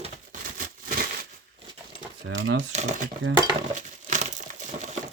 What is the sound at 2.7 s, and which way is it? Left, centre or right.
Speech, right.